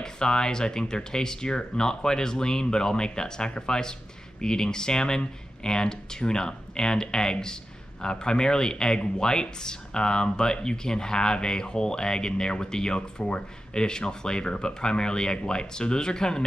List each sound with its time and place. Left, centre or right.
0.0 s speech: centre